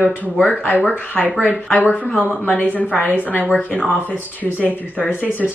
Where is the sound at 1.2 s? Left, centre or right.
Right.